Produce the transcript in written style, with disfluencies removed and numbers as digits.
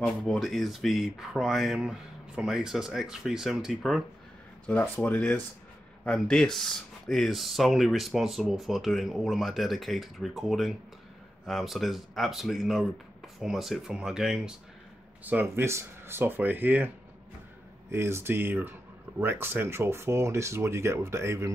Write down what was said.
Motherboard is the Prime from Asus X370 Pro. So that's what it is. And this is solely responsible for doing all of my dedicated recording. So there's absolutely no performance hit from my games. So this software here is the RECentral 4. This is what you get with the AV.